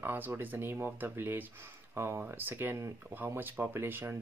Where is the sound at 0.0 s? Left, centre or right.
Right.